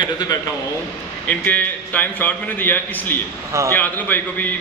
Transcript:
घंटे से बैठा हुआ हूँ, इनके टाइम शॉर्ट मैंने दिया है इसलिए कि आदिल भाई को भी।